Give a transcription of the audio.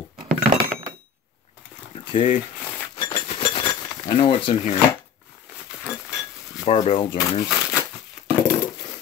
Okay. I know what's in here. Barbell joiners.